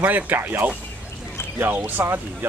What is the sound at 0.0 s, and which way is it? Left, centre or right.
Speech, right.